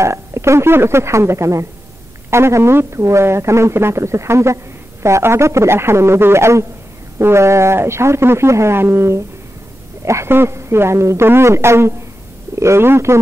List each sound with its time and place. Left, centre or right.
0.0 s speech: right